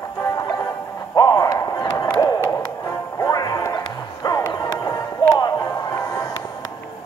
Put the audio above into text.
5, 4, 3, 2, 1.